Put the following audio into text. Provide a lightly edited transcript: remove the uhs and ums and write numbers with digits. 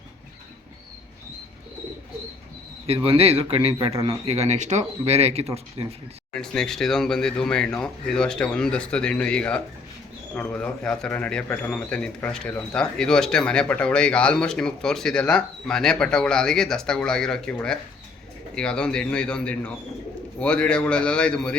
ಇದು ಬಂದು ಇದ್ರ ಕಣ್ಣಿನ ಪ್ಯಾಟ್ರನ್ನು. ಈಗ ನೆಕ್ಸ್ಟು ಬೇರೆ ಅಕ್ಕಿ ತೋರಿಸ್ತೀನಿ friends. Friends, next ಇದೊಂದು ಬಂದು ಧೂಮೆ ಹೆಣ್ಣು. ಇದು ಅಷ್ಟೇ, ಒಂದು ದಸ್ತದ ಹೆಣ್ಣು. ಈಗ ನೋಡ್ಬೋದು ಯಾವ ಥರ ನಡೆಯೋ ಪ್ಯಾಟ್ರನ್ನು ಮತ್ತು ನಿಂತ್ಕೊಳ್ಳೋ ಸ್ಟೈಲು ಅಂತ. ಇದು ಅಷ್ಟೇ ಮನೆ ಪಟಗಳು. ಈಗ ಆಲ್ಮೋಸ್ಟ್ ನಿಮಗೆ ತೋರಿಸಿದೆಲ್ಲ ಮನೆ ಪಟಗಳಾಗಿ ದಸ್ತಗಳಾಗಿರೋ ಅಕ್ಕಿಗಳೇ. ಈಗ ಅದೊಂದು ಹೆಣ್ಣು, ಇದೊಂದು ಹೆಣ್ಣು. ಹೋದ ವಿಡಿಯೋಗಳಲ್ಲೆಲ್ಲ ಇದು ಮರಿ.